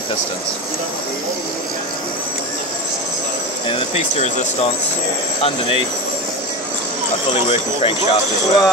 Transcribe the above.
Pistons. And the piece de resistance underneath, a fully working crankshaft as well.